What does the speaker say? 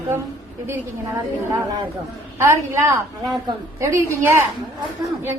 எப்படி இருக்கீங்க? நல்லா இருக்கீங்களா? நல்லா இருக்கும். நல்லா இருக்கீங்களா? நல்லா இருக்கும். எப்படி இருக்கீங்க?